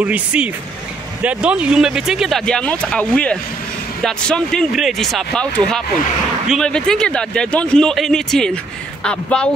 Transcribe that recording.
Receive. They don't, you may be thinking that they are not aware that something great is about to happen. You may be thinking that they don't know anything about.